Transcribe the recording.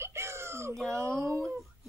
No.